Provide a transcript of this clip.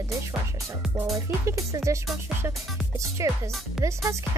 Dishwasher soap. Well, if you think it's the dishwasher soap, it's true, because this has